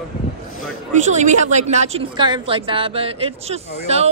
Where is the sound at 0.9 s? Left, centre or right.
Right.